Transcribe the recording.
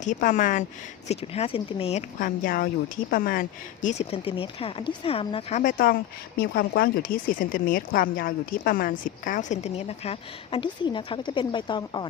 ที่ประมาณ 4.5 เซนติเมตรความยาวอยู่ที่ประมาณ 20 เซนติเมตรค่ะ อันที่ 3 นะคะ ใบตองมีความกว้างอยู่ที่ 4 เซนติเมตรความยาวอยู่ที่ประมาณ 19 เซนติเมตรนะคะ อันที่ 4 นะคะก็จะเป็นใบตองอ่อน